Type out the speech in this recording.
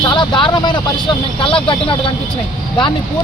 చాలా దారుణమైన పరిస్థితులు మేము కళ్ళకు కట్టినట్టు కనిపించినాయి. దాన్ని.